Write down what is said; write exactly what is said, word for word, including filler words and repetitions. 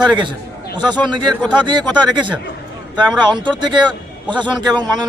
রেখেছেন, প্রশাসন নিজের কথা দিয়ে কথা রেখেছেন। তাই আমরা অন্তর থেকে প্রশাসনকে এবং মাননীয়।